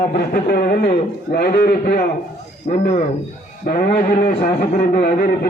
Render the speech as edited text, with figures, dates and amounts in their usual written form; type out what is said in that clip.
ದೃಷ್ಟಿಕೋನದಲ್ಲಿ ಯಾವುದೇ ರೀತಿಯ ನಮ್ಮ ಬೆಳಗಾವಿ ಜಿಲ್ಲೆಯ ಶಾಸಕರಿಂದ ಯಾವುದೇ ರೀತಿ.